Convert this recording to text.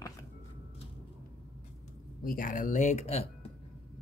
We got a leg up.